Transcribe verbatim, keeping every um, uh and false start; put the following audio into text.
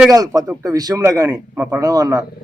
కాదు, ప్రతి ఒక్క విషయంలో కానీ మా ప్రణవ్ అన్న.